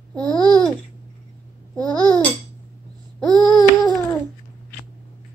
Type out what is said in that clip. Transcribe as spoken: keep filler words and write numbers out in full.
Mm. Mm. Mm.